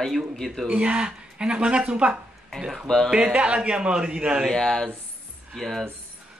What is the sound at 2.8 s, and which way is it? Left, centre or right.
Speech, centre.